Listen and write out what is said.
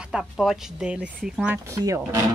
Porta-pote deles ficam aqui, ó.